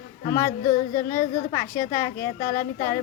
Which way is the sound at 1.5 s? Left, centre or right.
Centre.